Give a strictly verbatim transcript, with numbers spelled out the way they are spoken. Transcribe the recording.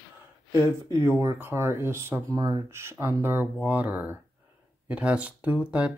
If your car is submerged underwater. It has two types.